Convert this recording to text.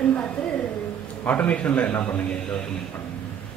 பார்த்து. ஆட்டோமேஷனில் என்ன பண்ணீங்க? எதை ஆட்டோமேட் பண்ணீங்க?